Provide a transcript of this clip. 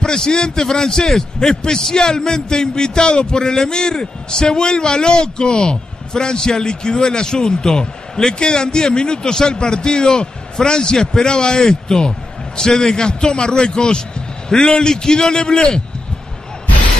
Presidente francés, especialmente invitado por el emir, se vuelva loco. Francia liquidó el asunto. Le quedan 10 minutos al partido. Francia esperaba esto. Se desgastó Marruecos. Lo liquidó Leblé.